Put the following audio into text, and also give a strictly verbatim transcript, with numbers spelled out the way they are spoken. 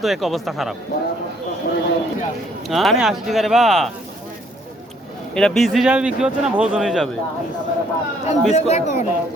তো এক অবস্থা খারাপ। হ্যাঁ, আশি টাকা রে বা। এটা বীজ হিসাবে বিক্রি হচ্ছে না ভোজন হিসাবে? বীজ।